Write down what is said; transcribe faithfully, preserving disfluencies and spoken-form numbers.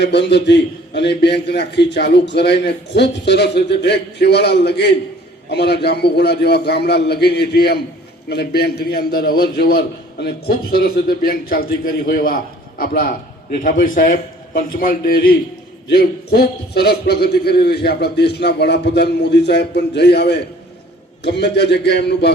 બંધ હતી અને એ બેંકને આખી ચાલુ કરાઈને ખૂબ સરસ રીતે ઠેક છેવાડા લગીન, અમારા જાંબુઘોડા જેવા ગામડા લગીન એટીએમ અને બેંકની અંદર અવર જવર અને ખૂબ સરસ રીતે બેંક ચાલતી કરી હોય એવા આપણા જેઠાભાઈ સાહેબ. પંચમહાલ ડેરી જે ખૂબ સરસ પ્રગતિ કરી રહી છે. આપણા દેશના વડાપ્રધાન મોદી સાહેબ પણ જઈ આવે ગમે ત્યાં જગ્યાએ એમનું.